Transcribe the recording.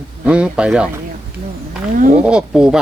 ไปแล้ว ไปแล้วพี่น้อง โอ้ ปู่มา